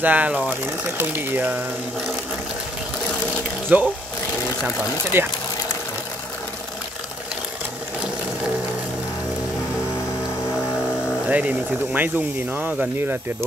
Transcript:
Ra lò thì nó sẽ không bị rỗ, thì sản phẩm nó sẽ đẹp. Ở đây thì mình sử dụng máy rung thì nó gần như là tuyệt đối.